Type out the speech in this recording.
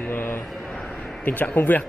tình trạng công việc.